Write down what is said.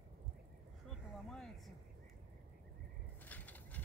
Что-то ломается.